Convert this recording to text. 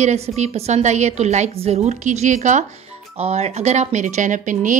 ये रेसिपी पसंद आई है तो लाइक ज़रूर कीजिएगा और अगर आप मेरे चैनल पर नए